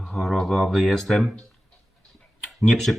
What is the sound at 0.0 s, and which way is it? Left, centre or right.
Speech, centre.